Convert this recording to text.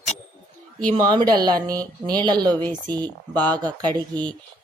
ఈ మామిడి అల్లాన్ని నీళ్ళల్లో వేసి బాగా కడిగి.